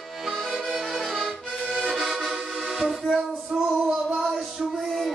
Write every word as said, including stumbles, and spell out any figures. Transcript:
Pertenço abaixo.